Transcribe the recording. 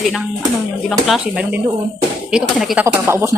Ng ano, yung ibang klase, mayroon din doon. Dito kasi nakita ko parang paubos na.